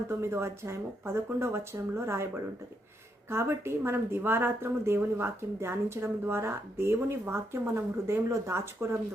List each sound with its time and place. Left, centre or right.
0.1 s speech: right